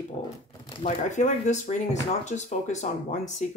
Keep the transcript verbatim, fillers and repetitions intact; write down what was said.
People. Like, I feel like this reading is not just focused on one secret.